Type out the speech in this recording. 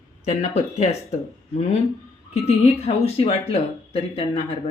त्यांना पथ्य असतं, म्हणून कितीही खाऊशी वाटलं तरी त्यांना हरभरा.